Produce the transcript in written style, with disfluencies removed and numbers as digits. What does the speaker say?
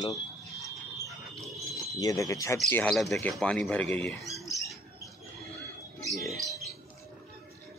लोग। ये देखें छत की हालत देखें, पानी भर गई है ये।